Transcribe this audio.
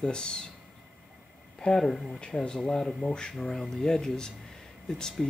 This pattern, which has a lot of motion around the edges, it speeds.